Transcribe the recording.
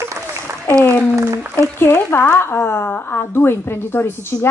E che va a due imprenditori siciliani.